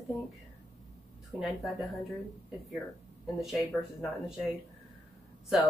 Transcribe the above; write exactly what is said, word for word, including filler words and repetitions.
I think between ninety-five to a hundred if you're in the shade versus not in the shade. So.